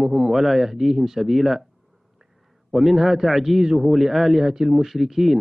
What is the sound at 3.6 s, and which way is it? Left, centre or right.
Speech, centre.